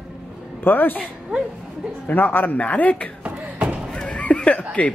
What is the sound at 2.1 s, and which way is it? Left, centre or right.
Speech, left.